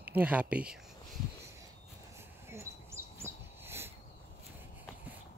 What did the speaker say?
You're happy.